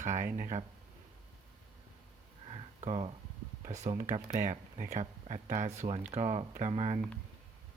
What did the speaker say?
ขายนะครับ ก็ผสมกับแกลบนะครับ อัตราส่วนก็ประมาณ